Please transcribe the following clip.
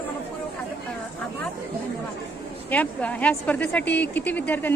मनपूर्वक आभार, धन्यवाद. ह्या स्पर्धेसाठी किती विद्यार्थ्यांनी?